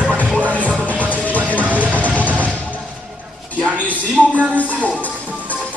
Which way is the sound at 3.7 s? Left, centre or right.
Left.